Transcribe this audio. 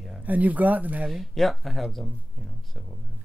And you've got them, have you? Yeah, I have them. You know, so.